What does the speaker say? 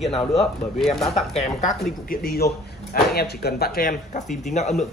Kiện nào nữa, bởi vì em đã tặng kèm các linh phụ kiện đi rồi. Đấy, anh em chỉ cần vặn cho em các phím tính năng âm lượng.